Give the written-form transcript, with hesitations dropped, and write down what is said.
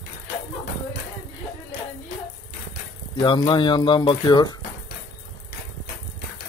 Olmadı böyle. Bir de şöyle deneyeyim. Yandan yandan bakıyor.